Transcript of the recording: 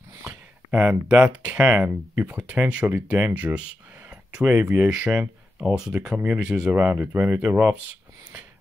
And that can be potentially dangerous to aviation, also the communities around it. When it erupts,